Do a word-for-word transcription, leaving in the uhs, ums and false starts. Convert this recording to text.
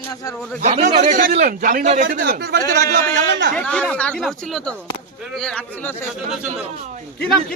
জানি না রেখে দিলেন, জানি না রেখে দিলেন। আপনার বাড়িতে রাখলো, আপনি জানলেন না? স্যার ধরছিল তো, যে রাখছিল সে ধরছিল। কি নাম?